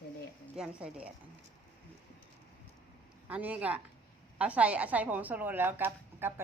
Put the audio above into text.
ใส่แดด เตรียมใส่แดด อันนี้ก็เอาใส่ผงชูรสแล้วกับกระ